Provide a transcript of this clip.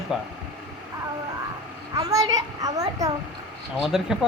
আমাদের আবার তো আমাদের খেপা।